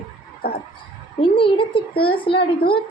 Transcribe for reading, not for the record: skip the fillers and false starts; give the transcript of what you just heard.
இந்த இடத்திற்கு சில அடி தூரத்தில்.